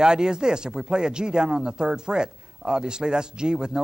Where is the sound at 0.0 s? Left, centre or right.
Centre.